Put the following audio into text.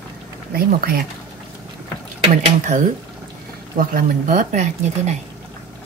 Lấy một hạt mình ăn thử, hoặc là mình bóp ra như thế này.